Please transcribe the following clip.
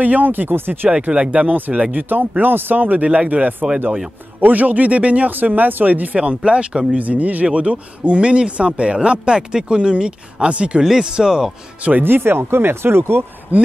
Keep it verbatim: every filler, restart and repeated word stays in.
Qui constitue avec le lac d'Amance et le lac du Temple l'ensemble des lacs de la forêt d'Orient. Aujourd'hui, des baigneurs se massent sur les différentes plages comme Lusigny, Géraudot ou Mesnil-Saint-Père. L'impact économique ainsi que l'essor sur les différents commerces locaux.